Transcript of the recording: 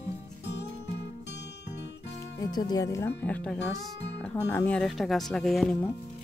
এই তো দিয়া দিলাম একটা গাছ। এখন আমি আর একটা গাছ লাগাইয়া নিমু।